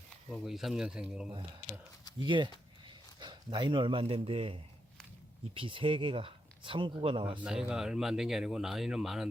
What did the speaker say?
그리고 2, 3년생 이런 거. 이게 나이는 얼마 안 됐는데 잎이 3개가 3구가 나왔어. 나이가 얼마 안 된 게 아니고 나이는 많은.